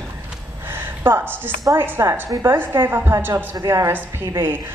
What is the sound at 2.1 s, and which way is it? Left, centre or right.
A woman's voice, right.